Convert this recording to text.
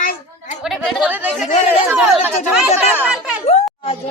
ওটা কেটে দাও।